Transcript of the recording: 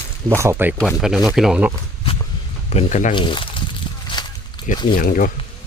บ่เข้าไปกวนเพิ่นนะเนาะพี่น้องเนาะ เพิ่นกำลัง เฮ็ดอีหยังอยู่